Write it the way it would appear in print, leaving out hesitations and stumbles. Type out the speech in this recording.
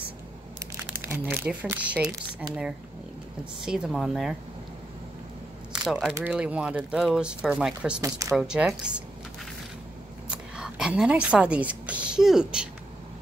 And they're different shapes, and you can see them on there. So I really wanted those for my Christmas projects. And then I saw these cute